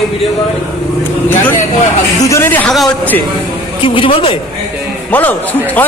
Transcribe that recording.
দুজনেরই হাগা হচ্ছে। কি কিছু বলবে? বলো।